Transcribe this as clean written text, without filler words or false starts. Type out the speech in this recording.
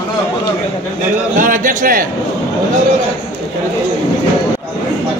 Sir ಅಧ್ಯಕ್ಷರೇ.